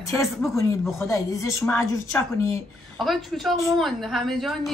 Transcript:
تست بکنید به خدا، ایزه شما اجور چاکونید. آقای چوچاق مامان همه جا نیست.